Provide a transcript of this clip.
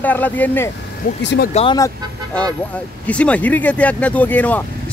ඇරලා තියෙන්නේ. මු කිසිම ගාණක් කිසිම හිරිගෙතයක් නැතුව කියනවා.